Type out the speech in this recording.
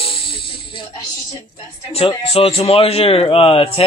It's like a real estrogen fest over there. So tomorrow's your test.